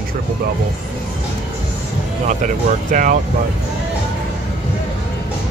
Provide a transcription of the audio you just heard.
Triple double. Not that it worked out, but.